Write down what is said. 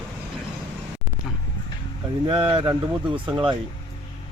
കഴിഞ്ഞ 2-3 ദിവസങ്ങളായി.